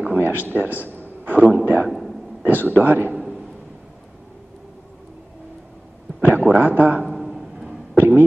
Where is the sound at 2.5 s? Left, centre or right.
Right.